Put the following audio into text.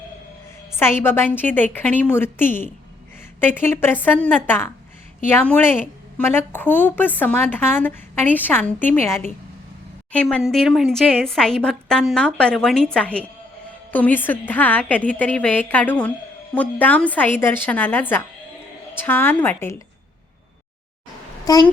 साईबाबांची देखणी मूर्ती, तेथील प्रसन्नता यामुळे मला खूप समाधान आणि शांती मिळाली. हे मंदिर म्हणजे साई भक्तांना पर्वणीच आहे. तुम्हीसुद्धा कधीतरी वेळ काढून मुद्दाम साई दर्शनाला जा, छान वाटेल. Thank.